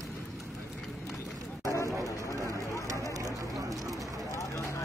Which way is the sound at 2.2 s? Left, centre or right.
Right.